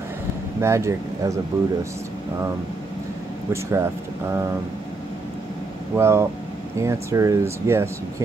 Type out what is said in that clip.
Magic as a Buddhist, witchcraft. Well, the answer is yes, you